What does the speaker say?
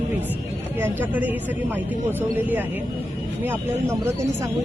यांच्याकडे ही सगळी माहिती पोहोचवलेली आहे. मी आपल्याला नम्रतेने सांगू.